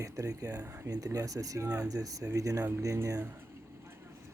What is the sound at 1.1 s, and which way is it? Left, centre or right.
Speech, right.